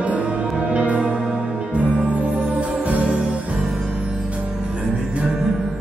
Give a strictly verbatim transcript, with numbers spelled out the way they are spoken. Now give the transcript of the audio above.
Для меня нет.